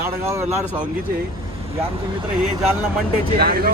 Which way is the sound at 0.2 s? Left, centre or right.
Centre.